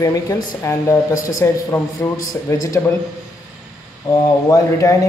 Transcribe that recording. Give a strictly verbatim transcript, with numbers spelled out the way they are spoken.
Chemicals and uh, pesticides from fruits, vegetable, uh, while retaining.